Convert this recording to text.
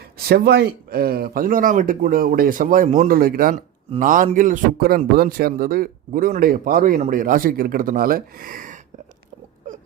செவ்வாய் 11ஆம் வீட்டுக்கு உடைய செவ்வாய் 3இல் இருக்கிறான். 4இல் சுக்கிரன் புதன் சேர்ந்தது. குருவினுடைய பார்வை நம்முடைய ராசிக்கு இருக்கிறதுனால.